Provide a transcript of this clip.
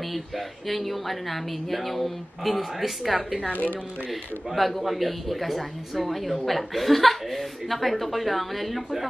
Yan yung ano namin, yan yung diskarte namin nung bago kami ikasal. So, ayun pala. Nakwento ko lang. Nalulungkot.